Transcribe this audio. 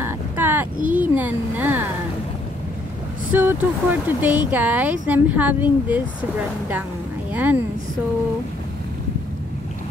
Kainan na. So, for today guys, I'm having this rendang. Ayan. So,